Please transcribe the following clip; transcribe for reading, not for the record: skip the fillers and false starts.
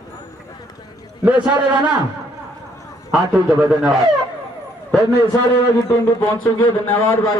मेसा लेवा ना, हाँ ठीक है भाई, धन्यवाद। भाई मेसा लेवा की टीम भी पहुंच चुकी है, धन्यवाद भाई।